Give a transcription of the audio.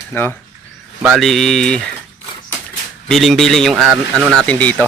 No? Bali biling-biling yung ano natin dito.